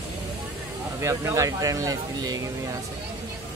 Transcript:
अभी अपनी गाड़ी टर्न लेगी यहाँ से।